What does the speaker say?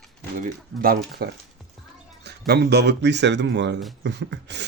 Burada bir davuk var. Ben bu davukluyı sevdim bu arada.